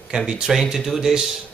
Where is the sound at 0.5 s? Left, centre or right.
Centre.